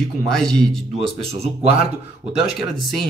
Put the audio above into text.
Com mais de duas pessoas o quarto. O hotel acho que era de 100